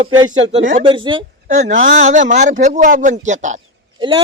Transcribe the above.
Special, તને ખબર છે? એ ના, હવે મારે ભેગું આવવાનું કેતા. એટલે.